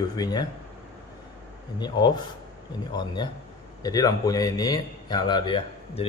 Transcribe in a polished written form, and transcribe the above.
UV-nya. Ini off, ini on ya. Jadi lampunya ini nyala dia. Jadi